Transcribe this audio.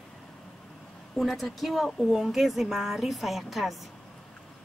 Unatakiwa uongeze maarifa ya kazi.